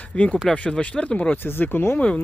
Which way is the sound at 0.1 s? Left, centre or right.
Left.